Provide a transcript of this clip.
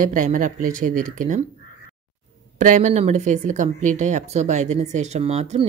Primer apply ചെയ്തിരിക്കണം. Primer നമ്മുടെ ഫേസിൽ കംപ്ലീറ്റായി അബ്സോർബ് ആയതിനു ശേഷം മാത്രം.